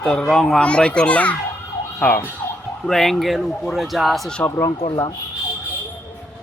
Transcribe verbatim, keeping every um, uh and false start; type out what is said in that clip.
তো রং আমরাই করলাম। হ্যাঁ, পুরো অ্যাঙ্গেল উপরে যা আছে সব রং করলাম।